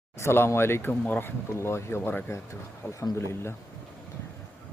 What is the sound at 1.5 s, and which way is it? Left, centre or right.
Speech, left.